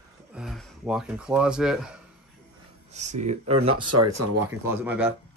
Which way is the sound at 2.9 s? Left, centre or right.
Right.